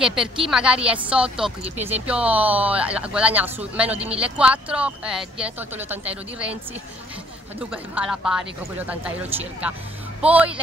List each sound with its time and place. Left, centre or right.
0.0 s speech: centre
7.7 s speech: centre